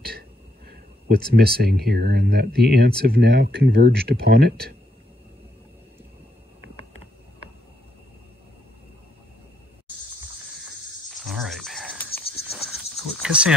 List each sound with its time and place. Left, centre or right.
1.0 s speech: right
10.6 s insect: centre